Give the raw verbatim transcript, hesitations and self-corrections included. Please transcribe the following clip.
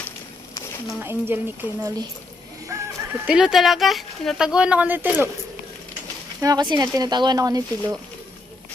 Mga angel ni Kinoli. Tilo talaga. Tinataguan ako ni Tilo. Ano kasi na tinataguan ako ni Tilo.